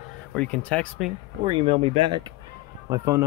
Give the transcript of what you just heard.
Or you can text me or email me back. My phone